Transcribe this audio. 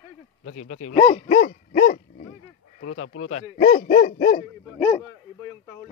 Blackie, Blackie, Blackie. Pulutan, pulutan. Iba yung tahol.